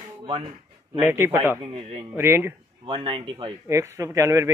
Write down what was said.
नेटी पटा। रेंज 195। 195 रुपये।